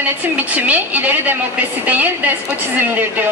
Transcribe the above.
Yönetim biçimi ileri demokrasi değil despotizmdir diyor.